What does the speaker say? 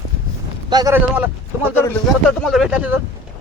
काय करायचं तुम्हाला? तुम्हाला तर 70 तुम्हाला भेटले असेल तर.